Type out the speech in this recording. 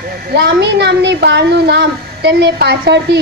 રામી નામની બાળનું નામ તેમને પાછળથી.